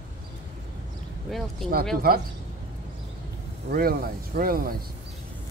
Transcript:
Real thing, real Not too hot. Real nice, real nice.